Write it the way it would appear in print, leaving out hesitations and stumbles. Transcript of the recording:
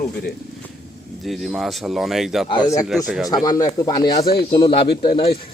উপরে। জি জি, মাশাআল্লাহ, অনেক জাত পার্সেন্টের আর একটু একটা গাভী। সামান্য একটু পানি আছে, কোনো লাভেরটাই নাই।